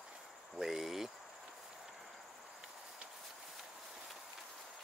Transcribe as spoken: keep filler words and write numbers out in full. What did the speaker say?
Way.